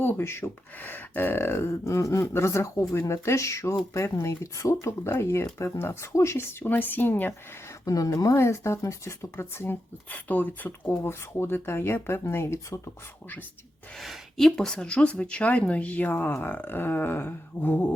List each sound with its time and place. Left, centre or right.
0.0 s speech: left
0.8 s speech: left
1.8 s speech: left
7.9 s speech: left
8.4 s speech: left
9.3 s speech: left
10.1 s speech: left
14.0 s speech: centre; by 17.8 s left